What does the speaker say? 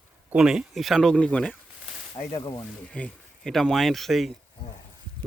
কোণে, ঈশান অগ্নিকোণে। এই দেখো মন্দির। এটা মায়ের সেই। হ্যাঁ।